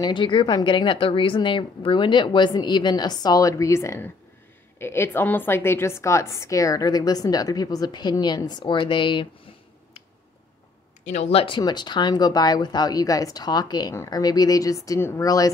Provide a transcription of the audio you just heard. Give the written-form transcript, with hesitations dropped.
Energy group, I'm getting that the reason they ruined it wasn't even a solid reason. It's almost like they just got scared, or they listened to other people's opinions, or they, you know, let too much time go by without you guys talking, or maybe they just didn't realize